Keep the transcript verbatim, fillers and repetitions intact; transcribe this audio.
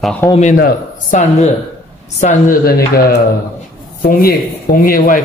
啊，后面的散热散热的那个工业工业外。